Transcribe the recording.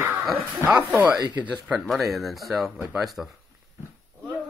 I thought you could just print money and then sell, like buy stuff.